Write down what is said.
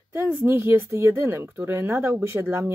Ten z nich jest jedynym, który nadałby się dla mnie.